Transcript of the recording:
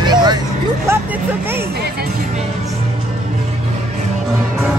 You bumped into me. Pay attention, bitch.